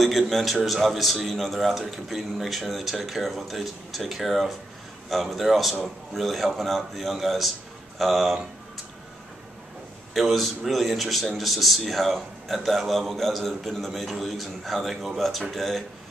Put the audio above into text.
Good mentors, obviously, you know, they're out there competing, make sure they take care of what they take care of, but they're also really helping out the young guys. It was really interesting just to see how, at that level, guys that have been in the major leagues and how they go about their day.